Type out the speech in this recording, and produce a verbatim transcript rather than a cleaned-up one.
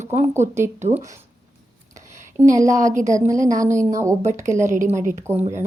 ಕೂತಿತ್ತು. ಇನ್ನೆಲ್ಲ ಆಗಿದ್ದಾದಮೇಲೆ ನಾನು ಇನ್ನು ಒಬ್ಬಟ್ಟಿಗೆಲ್ಲ ರೆಡಿ ಮಾಡಿ ಇಟ್ಕೊಂಬಿಡೋಣ.